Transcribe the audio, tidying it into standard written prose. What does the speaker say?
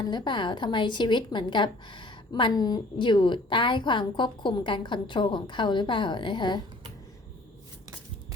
หรือเปล่าทำไมชีวิตเหมือนกับ มันอยู่ใต้ความควบคุมการ control ของเขาหรือเปล่านะคะ